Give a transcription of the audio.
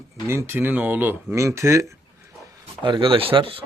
Minti'nin oğlu. Minti arkadaşlar.